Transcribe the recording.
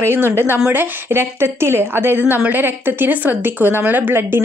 പറയുന്നുണ്ട്, നമ്മുടെ രക്തത്തിൽ, അതായത് നമ്മുടെ രക്തത്തിനെ ശ്രദ്ധിക്കുക, നമ്മുടെ ബ്ലഡിനെ.